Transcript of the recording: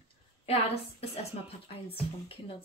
Ja, das ist erstmal Part 1 vom Kinderzimmer.